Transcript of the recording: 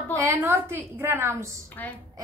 Horta Ikraan aamus.